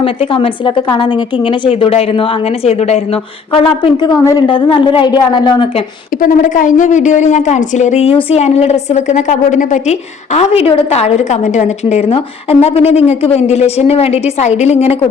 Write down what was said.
സമയത്ത് കമന്റ്സിലൊക്കെ കാണാൻ നിങ്ങൾക്ക് ഇങ്ങനെ ചെയ്തുകൂടായിരുന്നു, അങ്ങനെ ചെയ്തുകൂടായിരുന്നു, കൊള്ളാം. അപ്പോൾ എനിക്ക് തോന്നലുണ്ട് അത് നല്ലൊരു ഐഡിയ ആണല്ലോ എന്നൊക്കെ. ഇപ്പം നമ്മുടെ കഴിഞ്ഞ വീഡിയോയിൽ ഞാൻ കാണിച്ചില്ലേ റീയൂസ് ചെയ്യാനുള്ള ഡ്രസ്സ് വെക്കുന്ന കബോർഡിനെ പറ്റി. ആ വീഡിയോയുടെ താഴെ ഒരു കമൻറ്റ് വന്നിട്ടുണ്ടായിരുന്നു, എന്നാൽ പിന്നെ നിങ്ങൾക്ക് വെന്റിലേഷന് വേണ്ടിയിട്ട് സൈഡിൽ ഇങ്ങനെ.